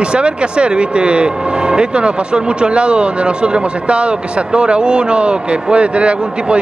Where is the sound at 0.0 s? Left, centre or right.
Right.